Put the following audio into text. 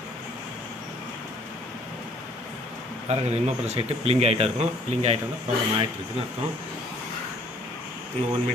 பாருங்கள், இந்த இம்ம set blink ஆகிட்டே இருக்கும். பிளிங்க் ஆகிட்டு வந்தால் ப்ராப்ளம் ஆகிட்டு இருக்குன்னு அர்த்தம். இன்னும் 1 மினிட்.